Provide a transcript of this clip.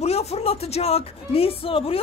Buraya fırlatacak. Nisa buraya.